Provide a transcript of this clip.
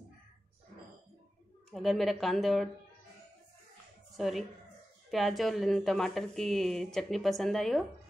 अगर मेरा कांदे और प्याज और टमाटर की चटनी पसंद आई हो।